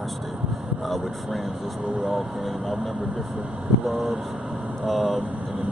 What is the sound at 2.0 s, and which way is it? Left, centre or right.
Speech, centre.